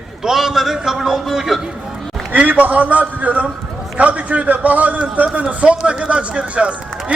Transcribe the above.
Duaların kabul olduğu gün. İyi baharlar diliyorum. Kadıköy'de baharın tadını sonuna kadar çıkaracağız.